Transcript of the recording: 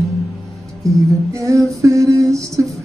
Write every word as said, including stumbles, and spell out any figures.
Even if it is to.